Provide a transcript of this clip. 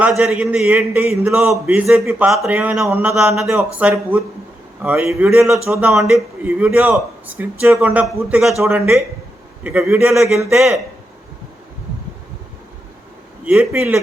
ఎలా జరిగింది, ఏంటి, ఇందులో బీజేపీ పాత్ర ఏమైనా ఉన్నదా అన్నది ఒకసారి ఈ వీడియోలో చూద్దామండి. ఈ వీడియో స్క్రిప్ట్ చేయకుండా పూర్తిగా చూడండి. ఇక వీడియోలోకి వెళ్తే ఏపీ.